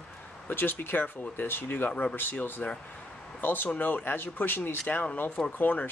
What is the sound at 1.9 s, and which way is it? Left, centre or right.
Speech, left.